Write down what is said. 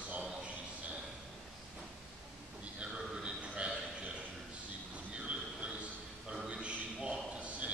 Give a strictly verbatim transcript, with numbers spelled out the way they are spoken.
Song she sang. The ever-hooded, tragic gestured seat was merely a place by which she walked to sing.